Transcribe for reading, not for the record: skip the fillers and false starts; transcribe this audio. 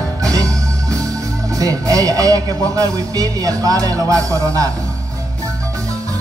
Sí, sí, ella que ponga el huipil y el padre lo va a coronar.